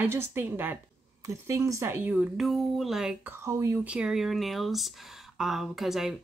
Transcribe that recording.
I just think that the things that you do, like how you care your nails, because I